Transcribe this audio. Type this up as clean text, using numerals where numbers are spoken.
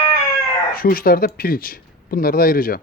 Şu uçlarda pirinç. Bunları da ayıracağım.